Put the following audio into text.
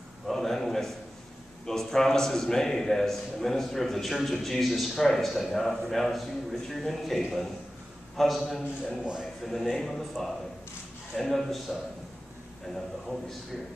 Well then, with those promises made as a minister of the Church of Jesus Christ, I now pronounce you Richard and Caitlin, husband and wife, in the name of the Father, and of the Son, and of the Holy Spirit.